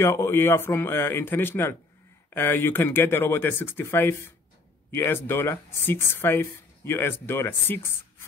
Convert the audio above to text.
You are from international, you can get the robot at 65 US dollar, 65 US dollar, 65.